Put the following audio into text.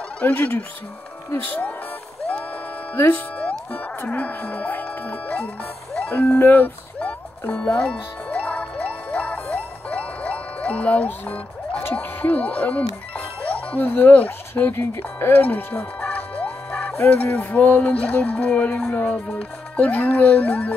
Introducing this knife. This knife type thing allows you to kill enemies without taking any damage. If you fall into the boiling lava or drown in the